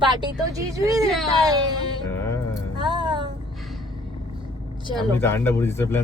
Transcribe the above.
Party तो जीजू ही देता है. हाँ. हाँ. चलो. आम्ही तर अंडा भुर्जीचा प्लॅन.